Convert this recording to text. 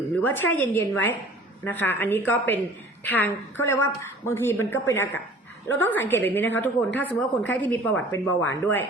หรือว่าแช่เย็นๆไว้นะคะ อันนี้ก็เป็นทางเขาเรียกว่าบางทีมันก็เป็นอากาศเราต้องสังเกตแบบนี้นะคะ ทุกคนถ้าสมมติว่าคนไข้ที่มีประวัติเป็นเบาหวานด้วย